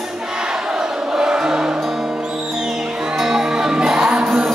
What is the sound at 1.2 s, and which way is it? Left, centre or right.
Music, centre.